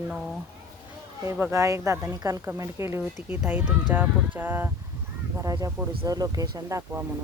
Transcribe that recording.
No, हे बघा, एक दादानी काल कमेंट केली होती की ताई, तुमच्या पुढच्या घराच्या पुढचं लोकेशन दाखवा म्हणून.